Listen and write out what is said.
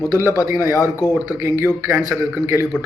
முதல்ல பார்த்தீங்கன்னா யாருக்கோ ஒருத்தருக்கு எங்கேயோ கேன்சர் இருக்குன்னு கேள்விப்பட்டிருப்போம்.